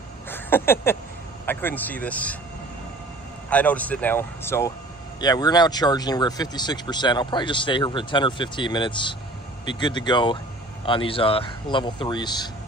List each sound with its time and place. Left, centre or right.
0.3 s a sound: centre
1.4 s speech: centre
3.4 s speech: centre